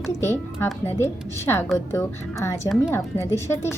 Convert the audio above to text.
আপনাদের স্বাগত। আজ আমি আপনাদের সাথে